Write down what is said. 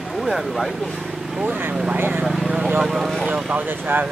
Cuối 27 luôn. Cuối 27 hả? Vô coi sơ sơ.